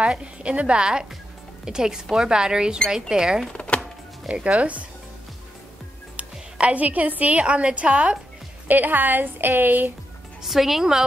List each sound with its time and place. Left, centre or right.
0.1 s a woman's voice: right
3.5 s a sound: left
4.3 s a woman's voice: right
6.1 s a woman's voice: right
8.6 s a woman's voice: right
10.4 s a woman's voice: centre